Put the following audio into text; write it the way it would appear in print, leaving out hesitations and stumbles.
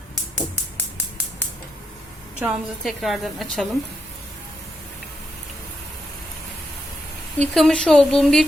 Ocağımızı tekrardan açalım. Yıkamış olduğum bir